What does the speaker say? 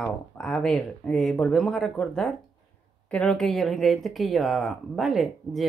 A ver, volvemos a recordar qué era lo que los ingredientes que llevaba, ¿vale?